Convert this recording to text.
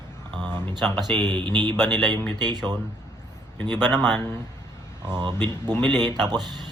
Minsan kasi iniiba nila yung mutation. Yung iba naman, bumili tapos.